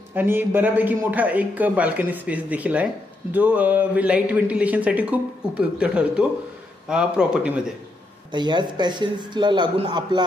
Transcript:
आणि बऱ्यापैकी मोठा एक बाल्कनी स्पेस देखील आहे, जो लाईट व्हेंटिलेशनसाठी खूप उपयुक्त ठरतो प्रॉपर्टीमध्ये. तर याच पॅसेजला लागून आपला.